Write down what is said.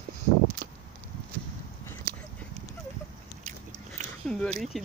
Do riti.